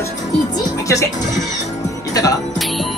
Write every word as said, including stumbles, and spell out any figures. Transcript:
いち。気をつけ。いったか。